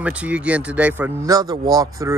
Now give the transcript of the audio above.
Coming to you again today for another walkthrough.